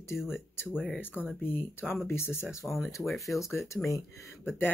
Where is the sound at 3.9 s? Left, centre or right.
Left.